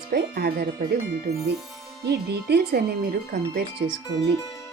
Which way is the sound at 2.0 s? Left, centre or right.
Right.